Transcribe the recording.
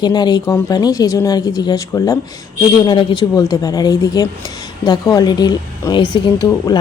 কেনার এই কোম্পানি, সেই জন্য আর কি জিজ্ঞাসা করলাম যদি ওনারা কিছু বলতে পারে। আর এইদিকে দেখো অলরেডি এসি কিন্তু।